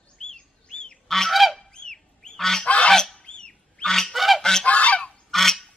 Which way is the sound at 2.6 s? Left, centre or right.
Left.